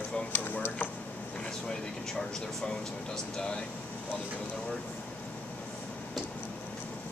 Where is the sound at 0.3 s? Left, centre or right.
Left.